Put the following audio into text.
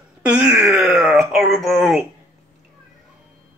Ugh, horrible.